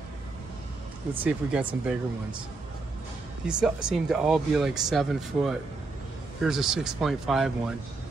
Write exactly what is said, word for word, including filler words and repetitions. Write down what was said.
Let's see if we got some bigger ones. These seem to all be like seven foot. Here's a six point five one.